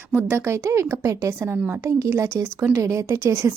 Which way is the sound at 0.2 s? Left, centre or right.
Right.